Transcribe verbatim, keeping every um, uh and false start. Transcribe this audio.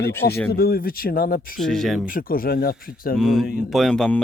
Osty Przy ziemi. były wycinane przy, Przy ziemi. przy korzeniach, przy tego. Mm, powiem wam.